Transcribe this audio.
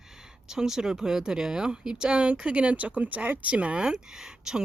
청수를 보여드려요. 잎장 크기는 조금 짧지만.